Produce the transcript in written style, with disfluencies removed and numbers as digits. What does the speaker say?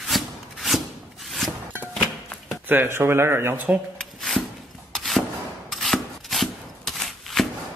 再稍微来点洋葱。